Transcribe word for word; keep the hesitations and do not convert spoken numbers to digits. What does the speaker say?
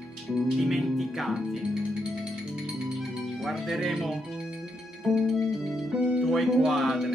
Dimenticati. Guarderemo i tuoi quadri.